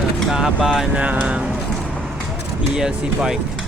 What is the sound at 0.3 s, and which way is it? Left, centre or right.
Speech, centre.